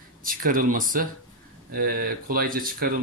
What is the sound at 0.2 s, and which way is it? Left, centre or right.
Speech, right.